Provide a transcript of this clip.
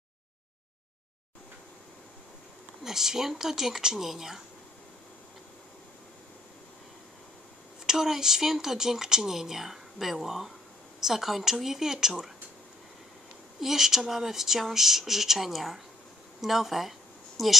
Na święto Dziękczynienia. Wczoraj święto Dziękczynienia było, zakończył je wieczór. Jeszcze mamy wciąż życzenia, nowe, nie.